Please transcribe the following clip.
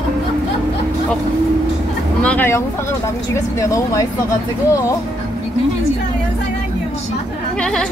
엄마가 영상으로 남기고 싶대요. 너무 맛있어가지고. 영상 남기면.